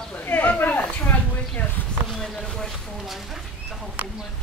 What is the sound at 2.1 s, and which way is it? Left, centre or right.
Speech, centre.